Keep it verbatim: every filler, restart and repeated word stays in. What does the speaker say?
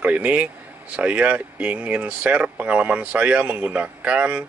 Kali ini saya ingin share pengalaman saya menggunakan.